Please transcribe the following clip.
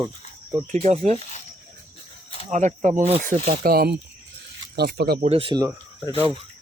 তো ঠিক আছে, আর একটা মনে হচ্ছে পাকা আম, কাঁচ পাকা পড়েছিল, এটাও।